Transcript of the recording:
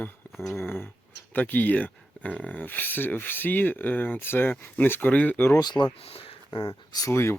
Так і є. Всі це низькоросла сливка.